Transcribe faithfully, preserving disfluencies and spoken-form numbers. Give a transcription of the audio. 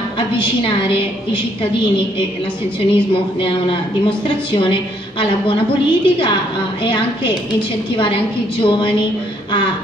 Avvicinare i cittadini, e l'astensionismo ne è una dimostrazione, alla buona politica e anche incentivare anche i giovani a